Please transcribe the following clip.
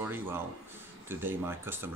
Well, today my customer.